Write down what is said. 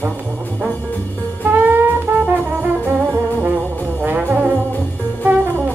(no speech)